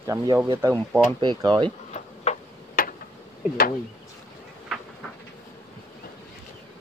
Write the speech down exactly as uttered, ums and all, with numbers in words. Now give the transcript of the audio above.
ចាំយកវាទៅបំពន់ពេលក្រោយ។ អូយ។